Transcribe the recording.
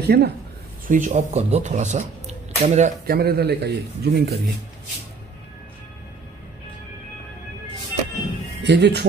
देखिए ना, switch off कर दो थोड़ा सा, कैमरा इधर लेकर आइए, जूमिंग करिए। ये जो।